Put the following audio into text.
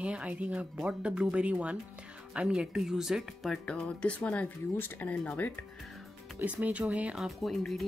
I think I bought the blueberry one. I am yet to use it, but this one I have used and I love it. इसमें जो है आपको ingredient.